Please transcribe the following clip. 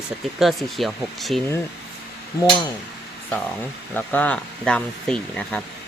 สติกเกอร์สีเขียว 6 ชิ้น ม่วง 2 แล้วก็ดำ4นะครับ